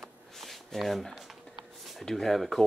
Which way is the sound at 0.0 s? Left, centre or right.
Centre.